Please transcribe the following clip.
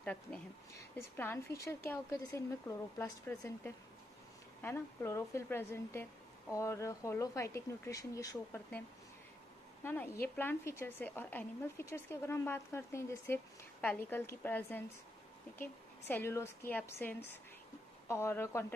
रखते हैं। जैसे प्लांट फीचर क्या हो गया, जैसे इनमें क्लोरोप्लास्ट प्रेजेंट है ना, क्लोरोफिल प्रेजेंट है और होलोफाइटिक न्यूट्रिशन ये शो करते हैं, है ना, ये प्लांट फीचर्स है। और एनिमल फीचर्स की अगर हम बात करते हैं, जैसे पेलिकल की प्रेजेंस, ठीक है, सेल्यूलोज की एब्सेंस और